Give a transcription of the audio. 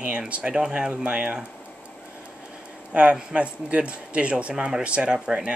Hands. I don't have my my good digital thermometer set up right now.